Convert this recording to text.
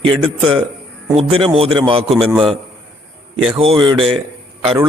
എടുത്ത് മുദ്രമോതിരമാക്കുമെന്ന് യഹോവയുടെ.